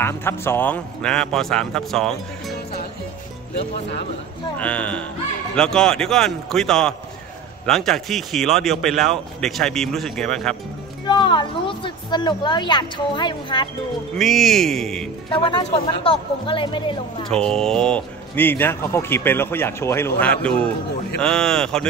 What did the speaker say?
3/2นะป.3/2 เหลือป.3เหรอ แล้วก็เดี๋ยวก่อนคุยต่อ หลังจากที่ขี่ล้อเดียวเป็นแล้วเด็กชายบีมรู้สึกไงบ้างครับ ก็รู้สึกสนุกแล้วอยากโชว์ให้ลุงฮาร์ดดู นี่ แต่วันนั้นฝนมันตกผมก็เลยไม่ได้ลงมา โถนี่นะเขาขี่เป็นแล้วเขาอยากโชว์ให้ลุงฮาร์ดดูเขานึก